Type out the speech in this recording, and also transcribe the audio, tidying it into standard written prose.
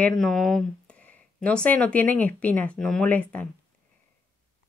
No sé, no tienen espinas, no molestan.